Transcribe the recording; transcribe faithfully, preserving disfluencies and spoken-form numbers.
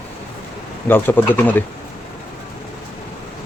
गावच्या पद्धतीमध्ये.